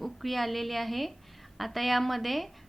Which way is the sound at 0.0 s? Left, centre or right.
Centre.